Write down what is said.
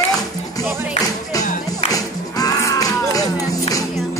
Esse aí o preço tá melhor. É aqui.